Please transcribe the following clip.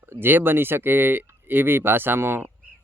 જે બની શકે એવી ભાષામાં.